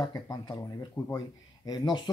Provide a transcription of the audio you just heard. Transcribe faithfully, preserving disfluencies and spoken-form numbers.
Giacca e pantalone, per cui poi eh, il nostro